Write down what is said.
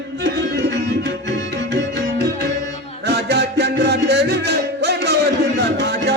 ರಾಜ ಚಂದ್ರ ಕೇಳಿವೆ ವೈಭವದಿಂದ ರಾಜ.